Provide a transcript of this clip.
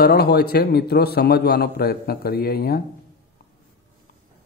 સરળ હોય છે મિત્રો, સમજવાનો પ્રયત્ન કરીએ અહીંયા.